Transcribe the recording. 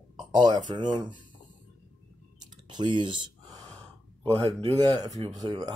all afternoon. Please go ahead and do that if you believe it.